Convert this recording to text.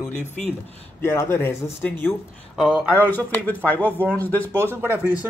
Truly feel they are rather resisting you. I also feel with Five of Wands, this person could have recently